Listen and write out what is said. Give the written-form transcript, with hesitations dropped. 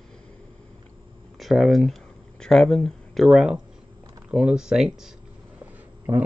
Travin Dural going to the Saints. Well,